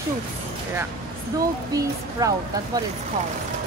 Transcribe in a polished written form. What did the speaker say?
Shoots. Yeah. Snow pea sprout, that's what it's called.